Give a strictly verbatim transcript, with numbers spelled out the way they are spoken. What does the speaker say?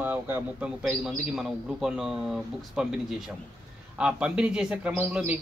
ఒక ముప్పై ముప్పై ఐదు మందికి మనం group one books పంపిణీ చేశాము. ఆ పంపిణీ చేసే క్రమంలో మీకు.